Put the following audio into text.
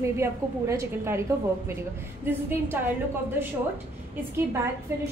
में भी आपको पूरा चिकनकारी का वर्क मिलेगा। This is the entire look of the shirt. इसकी बैक फिनिश।